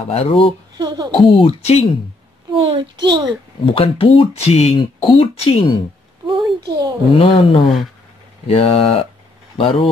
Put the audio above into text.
Baru kucing. Kucing. Bukan pucing, kucing. Kucing. No, no. Ya, baru.